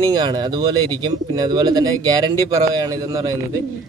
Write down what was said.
ആണ്, അതുപോലെ ഇരിക്കും. പിന്നെ അതുപോലെ തന്നെ ഗ്യാരണ്ടി പറവയാണ് ഇതെന്ന് പറയുന്നത്.